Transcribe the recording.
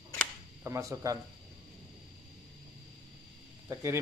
Kita masukkan. Kita kirim.